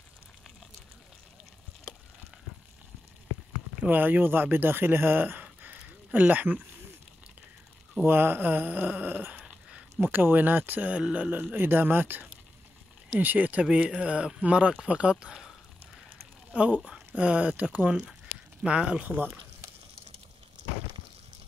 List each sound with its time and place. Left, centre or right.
3.8 s speech: right
8.0 s speech: right
9.9 s speech: right; by 15.5 s centre
16.5 s speech: centre
19.0 s speech: right